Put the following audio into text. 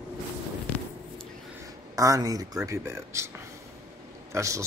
I need a grippy bitch. That's just